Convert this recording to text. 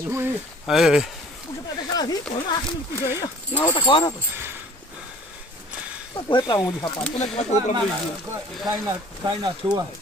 Aí. Puxa pra deixar ela vir, porra. Não é aí. Não, outra quadra, rapaz. Vai correr pra onde, rapaz? Como é que vai correr pra Brasil? Cai na tua.